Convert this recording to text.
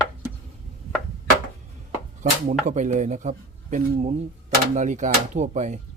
ครับหมุนเข้าไปเลยนะครับ เป็นหมุนตามนาฬิกาทั่วไป